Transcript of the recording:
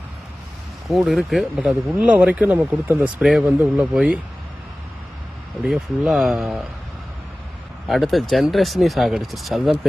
கூடு இருக்குது. பட் அது உள்ள வரைக்கும் நம்ம கொடுத்த அந்த ஸ்ப்ரே வந்து உள்ளே போய் அப்படியே ஃபுல்லாக அடுத்த ஜென்ரேஷனையும் சாகடிச்சிருச்சு. அதுதான்.